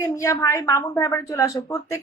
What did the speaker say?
মিয়া ভাই, মামুন ভাই বাড়ি চলে আসো। প্রত্যেক।